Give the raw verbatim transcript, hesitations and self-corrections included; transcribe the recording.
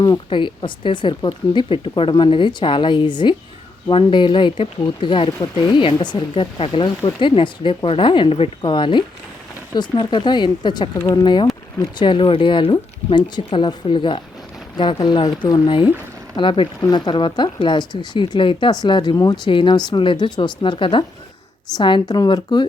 ఒకటి వస్తే సరిపోతుంది. పెట్టుకోవడం అనేది చాలా ఈజీ. వన్ డేలో అయితే పూర్తిగా ఆరిపోతాయి. ఎండ సరిగ్గా తగలకపోతే నెక్స్ట్ డే కూడా ఎండబెట్టుకోవాలి. చూస్తున్నారు కదా ఎంత చక్కగా ఉన్నాయో ముత్యాలు వడియాలు, మంచి కలర్ఫుల్గా గలగలలాడుతూ ఉన్నాయి. అలా పెట్టుకున్న తర్వాత ప్లాస్టిక్ షీట్లు అయితే అసలు రిమూవ్ చేయనవసరం లేదు. చూస్తున్నారు కదా, సాయంత్రం వరకు.